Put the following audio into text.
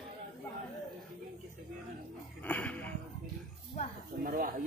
मरवा।